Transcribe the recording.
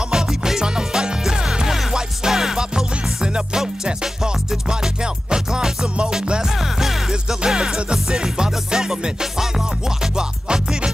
My people trying to fight this. 20 whites slaughtered by police in a protest. Hostage body count, a climb some more less. Food is delivered to the city by the government. Allah Akbar. I pity.